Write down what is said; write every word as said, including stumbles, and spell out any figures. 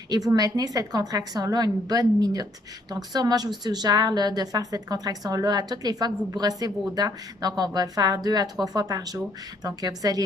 Et vous maintenez cette contraction-là une bonne minute. Donc ça, moi, je vous suggère là, de faire cette contraction-là à toutes les fois que vous brossez vos dents. Donc, on va le faire deux à trois fois par jour. Donc, vous allez